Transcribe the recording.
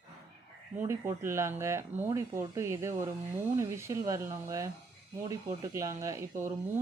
மூடி போட்டுடலாங்க. மூடி போட்டு இது ஒரு 3 விசில் வரணுங்க. மூடி போட்டுக்கலாங்க. இப்போ ஒரு 3.